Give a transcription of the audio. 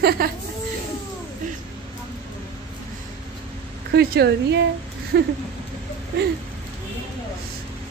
खुश हो रही है।